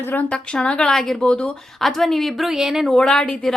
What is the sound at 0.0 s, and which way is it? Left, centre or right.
Speech, left.